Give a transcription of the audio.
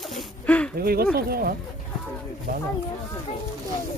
이거 써, 소영아. 1만 원.